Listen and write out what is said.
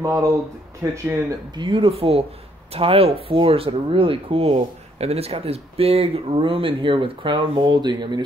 Remodeled kitchen, beautiful tile floors that are really cool. And then it's got this big room in here with crown molding. I mean,